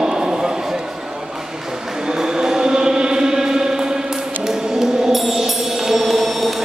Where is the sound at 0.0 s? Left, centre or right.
Centre.